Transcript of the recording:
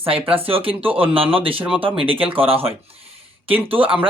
সাইপ্রাসেও কিন্তু অন্যান্য দেশের মতো মেডিকেল করা হয়, কিন্তু আমরা